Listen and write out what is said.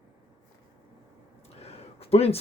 В принципі,